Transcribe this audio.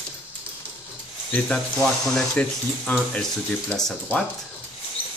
L'état 3, quand la tête lit 1, elle se déplace à droite.